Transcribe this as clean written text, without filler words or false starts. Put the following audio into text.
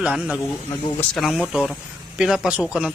Naghugas ka ng motor, pinapasukan ng